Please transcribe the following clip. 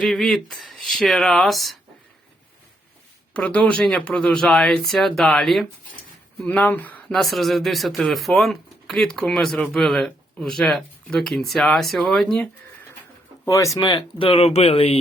Привіт ще раз. Продовження продовжується далі. Нас розрядився телефон. Клітку ми зробили вже до кінця сьогодні. Ось ми доробили її.